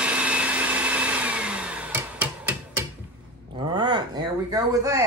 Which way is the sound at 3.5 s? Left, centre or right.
Centre.